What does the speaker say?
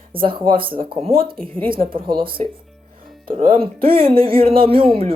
Заховався за комод і грізно проголосив: Тремти, невірна мюмлю!